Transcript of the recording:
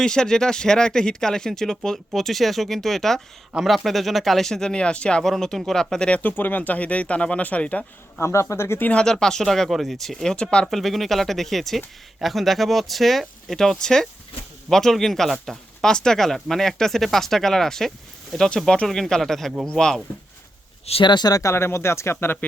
24-এর যেটা সেরা একটা হিট কালেকশন ছিল, 25-এ এসেও কিন্তু এটা আমরা আপনাদের জন্য কালেকশনটা নিয়ে আসছি আবারও নতুন করে। আপনাদের এত পরিমাণ চাহিদা এই তানাবানা শাড়িটা আমরা আপনাদেরকে 3500 টাকা করে দিচ্ছি। এ হচ্ছে পার্পেল বেগুনি কালারটা দেখিয়েছি, এখন দেখাবো হচ্ছে এটা হচ্ছে বটল গ্রিন কালারটা। পাঁচটা কালার, মানে একটা সেটে পাঁচটা কালার আসে। এটা হচ্ছে বটল গ্রিন কালারটা থাকবে। ওয়াও, সেরা সেরা কালারের মধ্যে আজকে আপনারা পেয়ে।